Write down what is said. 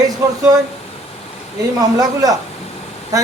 Case করছেন, এই মামলাগুলা।